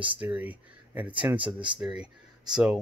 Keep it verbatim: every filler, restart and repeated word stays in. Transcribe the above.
Theory and the tenets of this theory. So.